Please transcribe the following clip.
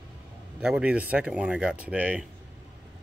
That would be the second one I got today.